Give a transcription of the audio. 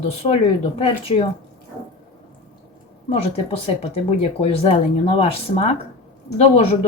Досолюю, доперчую. Можете посипати будь-якою зеленню на ваш смак. Довожу до